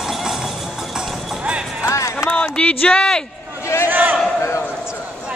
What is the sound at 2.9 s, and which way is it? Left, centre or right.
Speech, centre.